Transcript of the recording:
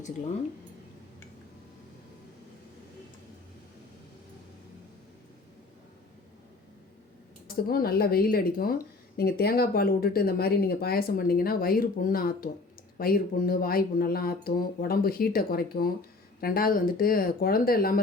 வச்சுக்கலாம். நல்லா வெயில் அடிக்கும். நீங்கள் தேங்காய் பால் விட்டுட்டு இந்த மாதிரி நீங்கள் பாயாசம் பண்ணிங்கன்னா வயிறு புண்ணு ஆற்றும். வயிறு புண்ணு, வாய் புண்ணெல்லாம் ஆற்றும். உடம்பு ஹீட்டை குறைக்கும். ரெண்டாவது வந்துட்டு குழந்தை இல்லாமல்.